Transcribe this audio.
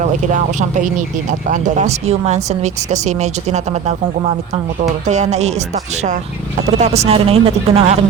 Ay kailangan ko siyang painitin at paandarin. The past few months and weeks kasi medyo tinatamad na akong gumamit ng motor. Kaya nai-stuck siya. At pagkatapos nga rin ay hinatid ko ng aking